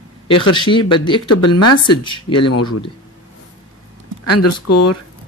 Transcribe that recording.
آخر شيء بدي اكتب ال message يلي موجودة underscore.